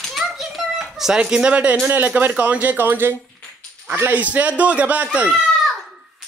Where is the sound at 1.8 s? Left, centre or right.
Right.